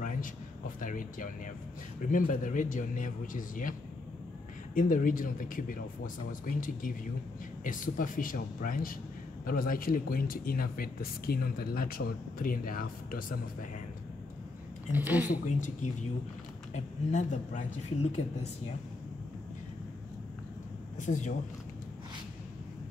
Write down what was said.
Branch of the radial nerve. Remember, the radial nerve, which is here in the region of the cubital fossa, was going to give you a superficial branch that was actually going to innervate the skin on the lateral 3.5 dorsum of the hand. And it's also going to give you another branch. If you look at this here, this is your